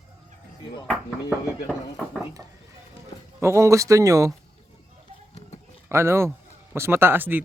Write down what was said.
O kung gusto nyo, ano, mas mataas dito.